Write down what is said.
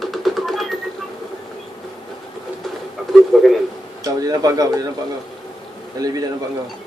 Aku sebelah kanan. Tak, dia nampak kau, dia nampak kau. LAV dah nampak kau.